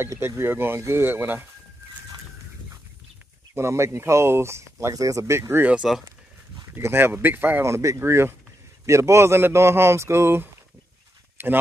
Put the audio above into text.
I get that grill going good when I'm making coals. Like I said, it's a big grill, so you can have a big fire on a big grill. Yeah, the boys in there doing homeschool. And